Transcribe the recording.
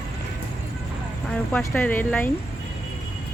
R ওপাশটায় rail line.